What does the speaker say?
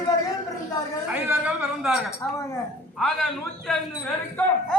ஐவர்கள் பிறந்தார்கள். ஐவர்கள் பிறந்தார்கள். ஆமாங்க. ஆக 105 பேருக்கும்.